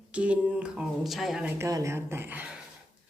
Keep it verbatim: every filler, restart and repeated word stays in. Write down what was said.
กินของใช้อะไรก็แล้วแต่